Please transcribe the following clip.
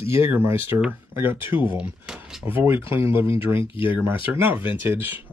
Jägermeister. I got two of them. Avoid clean living drink Jägermeister. Not vintage.